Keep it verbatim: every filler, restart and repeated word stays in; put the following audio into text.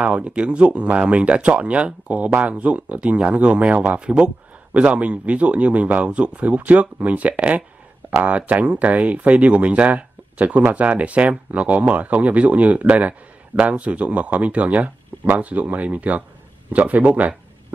Vào những cái ứng dụng mà mình đã chọn nhá, có ba ứng dụng: tin nhắn, Gmail và Facebook. Bây giờ mình ví dụ như mình vào ứng dụng Facebook trước, mình sẽ à, tránh cái Face i đê của mình ra, tránh khuôn mặt ra để xem nó có mở hay không nhá. Ví dụ như đây này, đang sử dụng mở khóa bình thường nhá, đang sử dụng màn hình bình thường, mình chọn Facebook này.